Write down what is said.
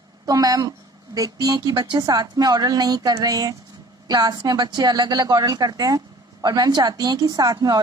तो मैम देखती हैं कि बच्चे साथ में ऑरल नहीं कर रहे हैं, क्लास में बच्चे अलग अलग ऑरल करते हैं और मैम चाहती हैं कि साथ में।